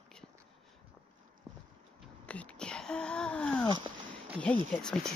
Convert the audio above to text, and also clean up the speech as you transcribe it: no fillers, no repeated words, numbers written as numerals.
Good girl. Yeah, you get sweetie.